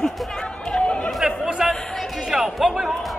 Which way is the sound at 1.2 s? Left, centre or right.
Centre.